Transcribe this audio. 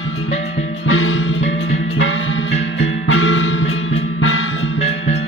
(no speech)